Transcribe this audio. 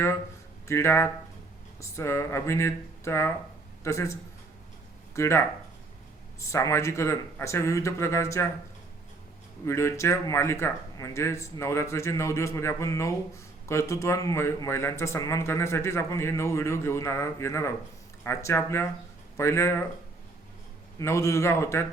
क्रीडा, अभिनेता तसेच क्रीडा, सामाजिकरण अशा विविध प्रकारच्या व्हिडिओच्या मालिका, म्हणजे नवरात्राचे 9 दिवसमध्ये आपण 9 कर्तृत्ववान महिलांचा सन्मान करण्यासाठीच आपण हे 9 व्हिडिओ घेऊन येणार आहोत. आजच्या आपल्या पहिल्या नवदुर्गा होत्या.